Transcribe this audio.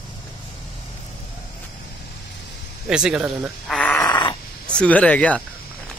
ऐसे खड़ा रहना। सुअर है क्या?